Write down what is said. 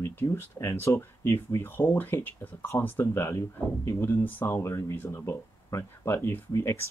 Reduced. And so if we hold h as a constant value, it wouldn't sound very reasonable, right? But if we